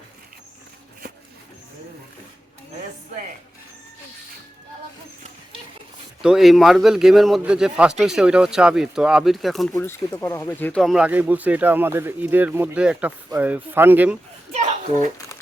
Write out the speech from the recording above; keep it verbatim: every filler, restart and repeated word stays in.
তো এই মার্বেল গেমের মধ্যে যে ফার্স্ট হয়েছে ওইটা হচ্ছে আবির। তো আবিরকে এখন পুরস্কৃত করা হবে, যেহেতু আমরা আগেই বলছি এটা আমাদের ঈদের মধ্যে একটা ফান গেম। তো।